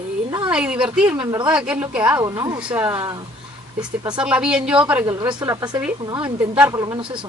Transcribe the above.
Y nada, y divertirme, en verdad, que es lo que hago, ¿no? O sea, pasarla bien yo para que el resto la pase bien, ¿no? Intentar por lo menos eso.